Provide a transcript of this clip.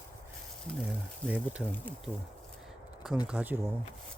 네, 내부터는 또 큰 가지로.